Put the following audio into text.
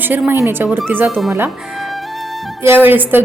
उशीर महिन्याच्या वरती जातो मला. यावेळेस तर.